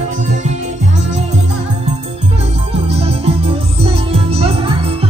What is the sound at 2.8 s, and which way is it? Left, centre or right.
Music, centre.